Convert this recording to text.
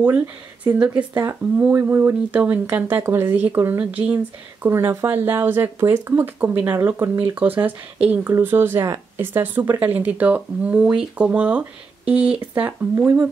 Siento que está muy muy bonito, me encanta, como les dije, con unos jeans, con una falda, o sea, puedes como que combinarlo con mil cosas e incluso, o sea, está súper calientito, muy cómodo y está muy muy